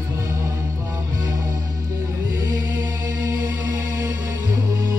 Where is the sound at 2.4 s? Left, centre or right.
Right.